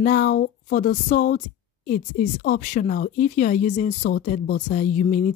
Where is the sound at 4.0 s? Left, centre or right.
Left.